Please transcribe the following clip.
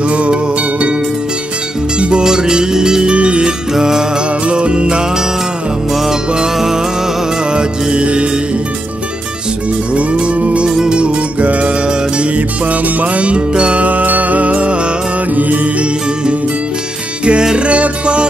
Boritta lonna mabaji', suruga nipammantangi. Kerepa